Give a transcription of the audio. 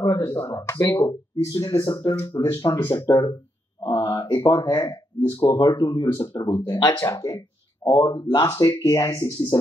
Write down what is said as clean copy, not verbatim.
Progesterone, बिल्कुल। Oestrogen receptor, progesterone receptor, एक और है जिसको HER2 new receptor बोलते हैं। अच्छा। ओके, और लास्ट है Ki-67।